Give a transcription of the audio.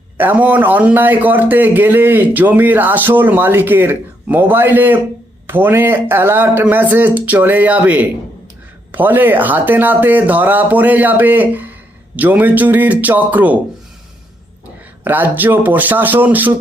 এমন অন্যায় করতে গেলেই জমির আসল মালিকের মোবাইলে ফোনে অ্যালার্ট মেসেজ চলে যাবে। ফলে হাতে নাতে ধরা পড়ে যাবে জমি চুরির চক্র। রাজ্য প্রশাসন।